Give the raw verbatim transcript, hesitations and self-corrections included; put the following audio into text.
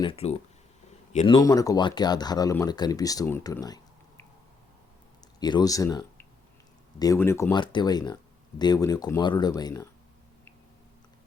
నట్లు ఎన్నో మనకు వాక్య ఆధారాలు మనకు కనిపిస్తూ ఉంటున్నాయి. ఈ రోజున దేవుని కుమార్తెవైన, దేవుని కుమారుడవైన.